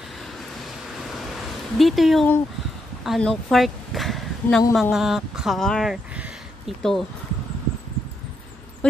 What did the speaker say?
Dito yung ano, park ng mga car. Dito. Uy,